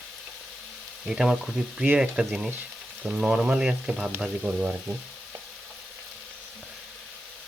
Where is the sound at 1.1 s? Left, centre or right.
Centre.